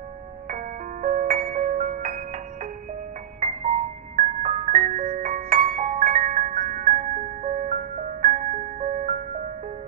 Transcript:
(no speech)